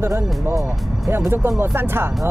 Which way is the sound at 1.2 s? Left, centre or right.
Right.